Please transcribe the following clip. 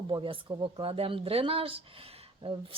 Обов'язково кладемо дренаж.